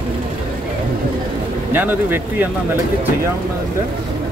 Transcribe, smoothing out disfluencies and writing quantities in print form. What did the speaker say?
ഞാനൊരു വ്യക്തി എന്ന നിലയ്ക്ക് ചെയ്യാവുന്നതിന്റെ.